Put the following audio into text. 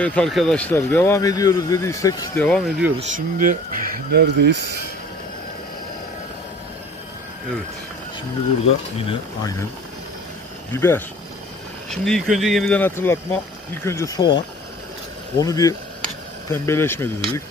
Evet arkadaşlar, devam ediyoruz dediysek devam ediyoruz. Şimdi neredeyiz? Evet. Şimdi burada yine aynen biber. Şimdi ilk önce yeniden hatırlatma. İlk önce soğan. Onu bir pembeleşmedi dedik.